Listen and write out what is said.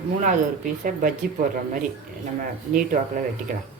மூணாவது ஒரு பீஸை பஜ்ஜி போடுற மாதிரி நம்ம நீட் வாக்கில் வெட்டிக்கலாம்.